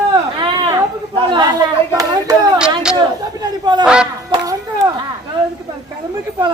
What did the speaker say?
தோப்புக்கு போலாம். வாங்க. பின்னாடி போலாம். வாங்க. கரும்புக்கு போலாம்.